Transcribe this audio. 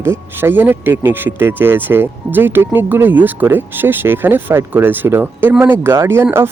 সাইয়ানের technique শিখতে চেয়েছে, যেই টেকনিকগুলো ইউজ করে সে সেখানে ফাইট করেছিল। এর মানে গার্ডিয়ান অফ